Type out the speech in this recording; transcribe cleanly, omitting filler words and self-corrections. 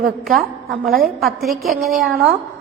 വെക്കുക. നമ്മൾ പത്തിരിക്ക് എങ്ങനെയാണോ